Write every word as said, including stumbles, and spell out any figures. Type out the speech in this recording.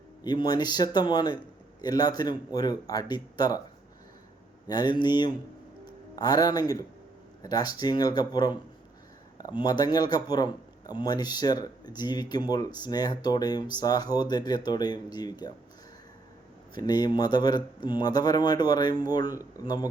ഈ മനുഷ്യത്വമാണ് എല്ലാത്തിനും ഒരു അടിത്തറ. ഞാനും നീയും ആരാണെങ്കിലും രാഷ്ട്രീയങ്ങൾക്കപ്പുറം മതങ്ങൾക്കപ്പുറം മനുഷ്യർ ജീവിക്കുമ്പോൾ സ്നേഹത്തോടെയും സാഹോദര്യത്തോടെയും ജീവിക്കാം. പിന്നെ ഈ മതപര മതപരമായിട്ട് പറയുമ്പോൾ നമുക്ക്.